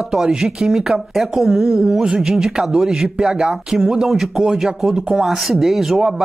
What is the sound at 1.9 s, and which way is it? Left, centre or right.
Speech, centre.